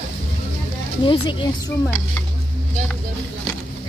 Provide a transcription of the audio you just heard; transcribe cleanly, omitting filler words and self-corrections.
Music instrument.